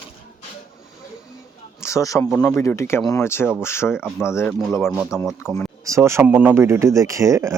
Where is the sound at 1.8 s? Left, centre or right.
Centre.